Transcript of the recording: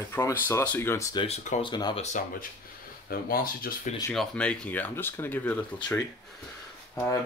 I promise. So that's what you're going to do. So Cora's going to have a sandwich. While she's just finishing off making it, I'm just going to give you a little treat.